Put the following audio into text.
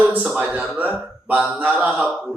दोन समाजांना बांधणारा हा पूल.